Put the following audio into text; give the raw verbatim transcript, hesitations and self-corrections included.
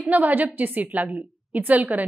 इथनं भाजपची सीट लागली. इचलकरंजी.